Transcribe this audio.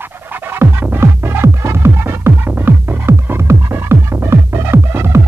(no speech)